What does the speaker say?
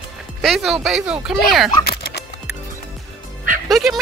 Basil, Basil, come here. Look at me.